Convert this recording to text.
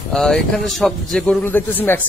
এখানে সব যে গরুগুলো দেখতেছি।